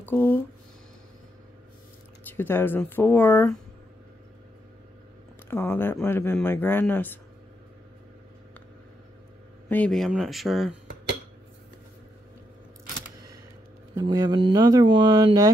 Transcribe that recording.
Cool. 2004. Oh, that might have been my grandness. Maybe, I'm not sure. Then we have another one,